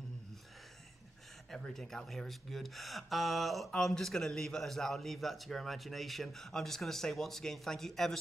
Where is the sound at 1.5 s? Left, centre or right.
Centre.